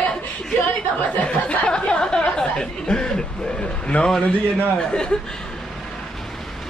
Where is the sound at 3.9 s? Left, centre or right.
Left.